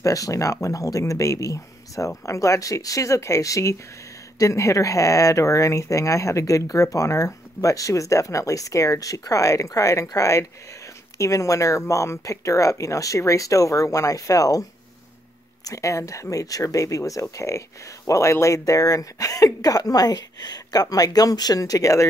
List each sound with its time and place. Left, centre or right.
0.0 s speech: left
15.6 s speech: left